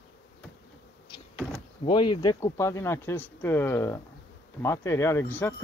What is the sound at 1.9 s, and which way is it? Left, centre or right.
Speech, centre.